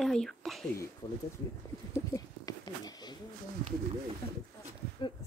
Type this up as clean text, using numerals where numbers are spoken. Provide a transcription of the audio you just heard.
Jeg har gjort det. Høykvalitetslyd. Høykvalitet, det er billig høykvalitet.